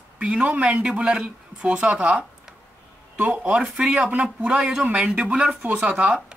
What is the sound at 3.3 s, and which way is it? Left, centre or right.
Speech, centre.